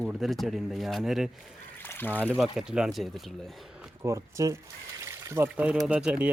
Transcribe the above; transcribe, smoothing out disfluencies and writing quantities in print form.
കൂടുതൽ ചെടിയുണ്ട്. ഞാനൊരു 4 ബക്കറ്റിലാണ് ചെയ്തിട്ടുള്ളത്. കുറച്ച് 10-20 ചെടി.